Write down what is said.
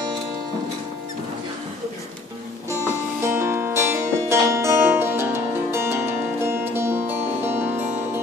(no speech)